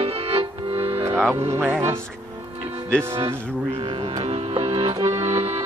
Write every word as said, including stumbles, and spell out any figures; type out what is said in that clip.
I won't ask if this is real.